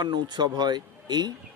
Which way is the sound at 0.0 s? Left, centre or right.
Right.